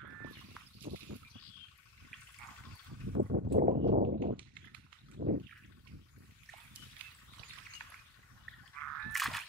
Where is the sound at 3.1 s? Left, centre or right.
Right.